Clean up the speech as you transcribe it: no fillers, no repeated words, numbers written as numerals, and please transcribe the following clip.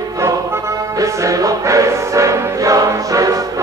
Veselo pesem ja.